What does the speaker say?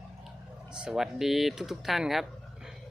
สวัสดีทุกๆท่านครับ